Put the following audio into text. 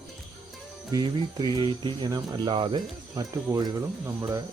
BV 380 ഇനം അല്ലാതെ മറ്റു കോഴികളും നമ്മുടെ